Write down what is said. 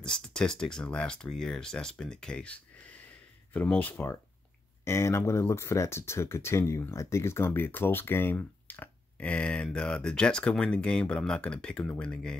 The statistics in the last 3 years, that's been the case for the most part. And I'm going to look for that to continue. I think it's going to be a close game. And the Jets could win the game, but I'm not going to pick them to win the game.